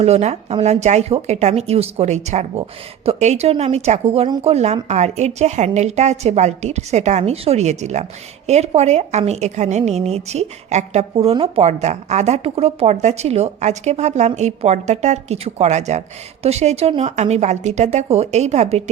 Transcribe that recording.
হলো না। আমি বললাম যাই হোক, এটা আমি ইউজ করেই ছাড়বো। তো এই জন্য আমি চাকু গরম করলাম, আর এর যে হ্যান্ডেলটা আছে বালতির সেটা আমি সরিয়ে দিলাম। এরপরে আমি এখানে নিয়ে নিয়েছি একটা পুরনো পর্দা, আধা টুকরো পর্দা ছিল। আজকে ভাবলাম এই পর্দাটার কিছু করা যাক। তো সেই জন্য আমি বালতিটা দেখো এইভাবে।